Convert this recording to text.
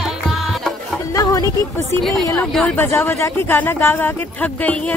अलना होने की खुशी में ये लोग ढोल बजा बजा के गाना गा गा के थक गई हैं।